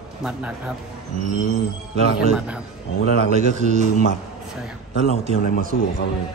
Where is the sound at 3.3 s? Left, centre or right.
Right.